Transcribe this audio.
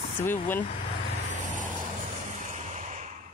زويون.